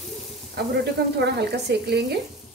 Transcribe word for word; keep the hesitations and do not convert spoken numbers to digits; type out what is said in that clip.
अब रोटी को हम थोड़ा हल्का सेक लेंगे।